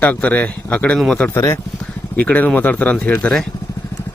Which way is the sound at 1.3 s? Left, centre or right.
Left.